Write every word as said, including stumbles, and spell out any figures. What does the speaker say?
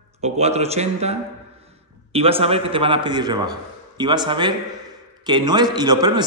o cuatro ochenta y vas a ver que te van a pedir rebaja. Y vas a ver que no es, y lo peor no es